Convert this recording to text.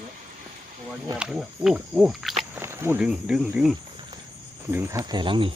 โอ้ โอ้ โอ้ โอ้ ดึง ดึง ดึง ดึงคักแท้หลังนี่